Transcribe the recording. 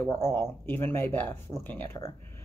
They were all, even Maybeth, looking at her.